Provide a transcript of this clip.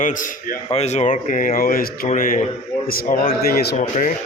How is working? How is today? Is everything is okay?